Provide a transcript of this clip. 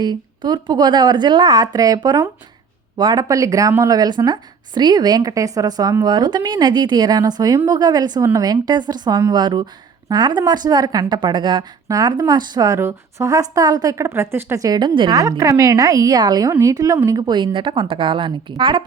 తూర్పుగోదావరి జిల్లా ఆత్రేయపురం వాడపల్లి గ్రామంలో వెలసిన శ్రీ వెంకటేశ్వర స్వామివారు గౌతమి నదీ తీరాన స్వయంభుగా వెలసి ఉన్న వెంకటేశ్వర స్వామివారు నారద మహర్షి వారి కంటపడగా నారద మహర్షి వారు స్వహస్తాలతో ఇక్కడ ప్రతిష్ఠ చేయడం జరిగింది. కాలక్రమేణా ఈ ఆలయం నీటిలో మునిగిపోయిందట కొంతకాలానికి.